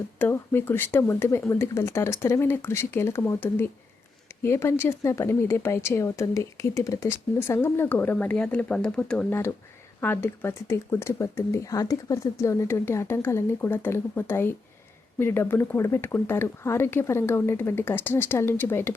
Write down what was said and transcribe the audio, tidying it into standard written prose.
తో మీ కృషితో ముందుకు వెళ్తారు. స్థిరమైన కృషి కీలకమవుతుంది. ఏ పని చేసినా పని మీదే పైచేయి అవుతుంది. కీర్తి ప్రతిష్టను, సంఘంలో గౌరవ మర్యాదలు పొందబోతూ ఉన్నారు. ఆర్థిక పరిస్థితి కుదిరిపడుతుంది. ఆర్థిక పరిస్థితిలో ఉన్నటువంటి ఆటంకాలన్నీ కూడా తొలగిపోతాయి. మీరు డబ్బును కూడబెట్టుకుంటారు. ఆరోగ్యపరంగా ఉన్నటువంటి కష్ట నష్టాల నుంచి బయట.